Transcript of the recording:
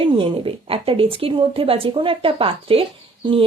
নিয়ে নেবে। একটা ডেচকির মধ্যে বা যে কোনো একটা পাত্রে নিয়ে।